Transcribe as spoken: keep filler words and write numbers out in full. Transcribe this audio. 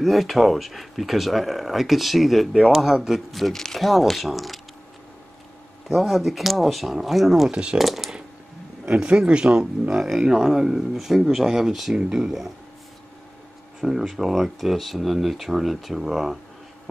Their toes, because I, I could see that they all have the, the callus on them. They all have the callus on them. I don't know what to say. And fingers don't, you know, the fingers I haven't seen do that. Fingers go like this, and then they turn into, uh,